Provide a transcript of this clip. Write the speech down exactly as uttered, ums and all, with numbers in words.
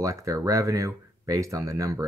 Collect their revenue based on the number.